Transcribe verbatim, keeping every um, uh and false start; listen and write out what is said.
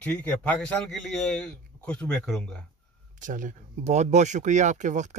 ठीक है, पाकिस्तान के लिए कुछ मैं करूँगा। चलें, बहुत बहुत शुक्रिया आपके वक्त का।